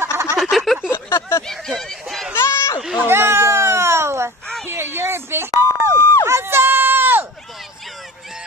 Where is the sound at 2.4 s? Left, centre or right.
Left.